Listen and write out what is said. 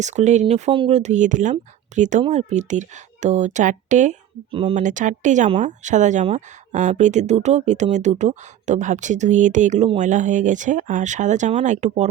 স্কুলের ইউনিফর্মগুলো ধুইয়ে দিলাম প্রীতম আর প্রীতির। তো চারটে জামা, সাদা জামা, প্রীতির দুটো, প্রীতমের দুটো। তো ভাবছি ধুইয়ে দিয়ে, এগুলো ময়লা হয়ে গেছে। আর সাদা জামা না একটু পর।